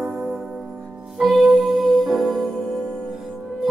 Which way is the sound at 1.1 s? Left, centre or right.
Centre.